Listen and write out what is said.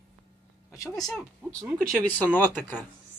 Deixa eu ver se é... Putz, nunca tinha visto essa nota, cara.